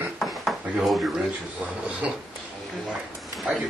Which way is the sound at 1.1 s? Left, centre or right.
Centre.